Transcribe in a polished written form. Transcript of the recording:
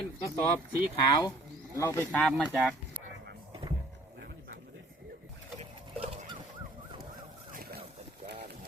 กระสอบสีขาวเราไปตามมาจาก